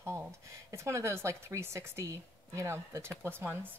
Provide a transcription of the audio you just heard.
Called. It's one of those like 360, you know, the tipless ones.